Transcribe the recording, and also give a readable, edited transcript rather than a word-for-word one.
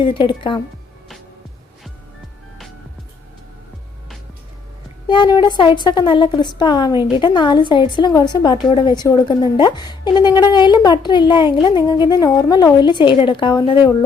ചെയ്തിട്ടെടുക്കാം. ഞാനിവിടെ സൈഡ്സൊക്കെ നല്ല ക്രിസ്പ് ആവാൻ വേണ്ടിയിട്ട് 4 സൈഡ്സിലും കുറച്ച് ബട്ടർ കൂടെ വെച്ച് കൊടുക്കുന്നുണ്ട്. ഇനി നിങ്ങളുടെ കയ്യിൽ ബട്ടർ ഇല്ല എങ്കിൽ നിങ്ങൾക്കിത് നോർമൽ ഓയിൽ ചെയ്തെടുക്കാവുന്നതേ ഉള്ളൂ.